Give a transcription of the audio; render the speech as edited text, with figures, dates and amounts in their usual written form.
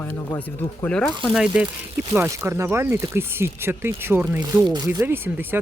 Маю на увазі, в двох кольорах вона йде. І плащ карнавальний, такий сітчатий, чорний, довгий, за 80.